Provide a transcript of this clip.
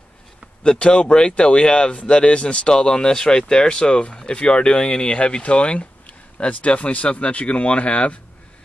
The tow brake that we have that is installed on this right there, so if you are doing any heavy towing, that's definitely something that you're going to want to have.